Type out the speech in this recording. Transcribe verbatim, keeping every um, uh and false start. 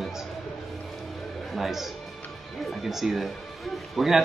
Nice. I can see that. We're gonna have